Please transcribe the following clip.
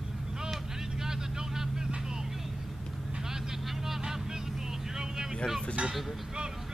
Coach, I need the guys that don't have physicals. Guys that do not have physicals, you're over there with You have your physical paper?